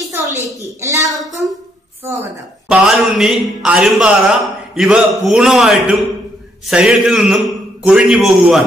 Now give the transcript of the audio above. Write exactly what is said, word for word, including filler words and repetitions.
സോളിലേക്ക് എല്ലാവർക്കും സ്വാഗതം. പാലുണ്ണി, അരുമ്പാറ ഇവ പൂർണ്ണമായിട്ടും ശരീരത്തിൽ നിന്നും കൊഴിഞ്ഞു പോകുവാൻ.